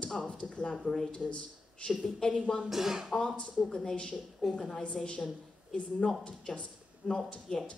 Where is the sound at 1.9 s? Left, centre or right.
Centre.